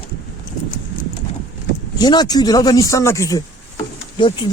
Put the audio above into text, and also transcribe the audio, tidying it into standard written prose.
Yeni aküydü la, o da Nissan aküsü. 400.